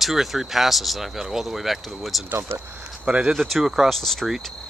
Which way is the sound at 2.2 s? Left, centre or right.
Right.